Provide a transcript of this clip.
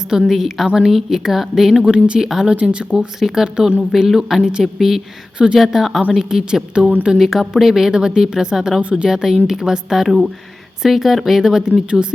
వస్తుంది. అవని ఇక దేని గురించి ఆలోచించకు, శ్రీకర్తో నువ్వెళ్ళు అని చెప్పి సుజాత అవనికి చెప్తూ ఉంటుంది. అప్పుడే వేదవతి, ప్రసాదరావు సుజాత ఇంటికి వస్తారు. శ్రీకర్ వేదవతిని చూసి.